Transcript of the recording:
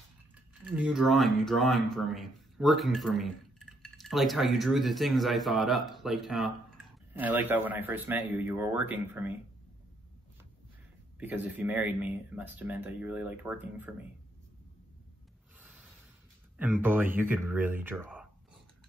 You drawing for me, working for me. I liked how you drew the things I thought up. Liked how... And I liked that when I first met you, you were working for me. Because if you married me, it must have meant that you really liked working for me. And boy, you could really draw.